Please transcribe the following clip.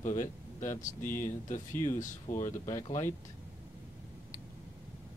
Of it. That's the fuse for the backlight.